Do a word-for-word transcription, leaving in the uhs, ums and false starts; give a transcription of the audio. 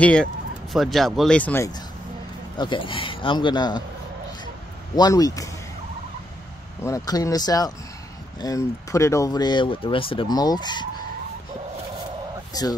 Here for a job. Go lay some eggs. Okay, I'm gonna, one week, I'm gonna clean this out and put it over there with the rest of the mulch to.